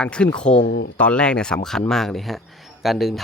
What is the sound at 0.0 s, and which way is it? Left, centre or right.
Speech, centre.